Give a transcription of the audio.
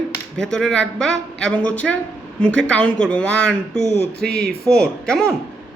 ভেতরে রাখবা এবং হচ্ছে মুখে কাউন্ট করবে 1 2 3 4, কেমন?